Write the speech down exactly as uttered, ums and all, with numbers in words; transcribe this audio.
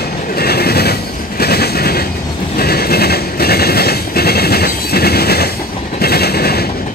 (no speech)